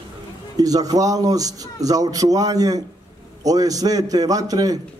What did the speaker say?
I zahvalnost za očuvanje ove svete vatre.